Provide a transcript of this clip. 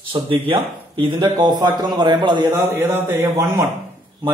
ശ്രദ്ധിക്കുക, ഇതിന്റെ കോഫാക്ടർ എന്ന് പറയുമ്പോൾ അത് ഏതാമത്തെ A11.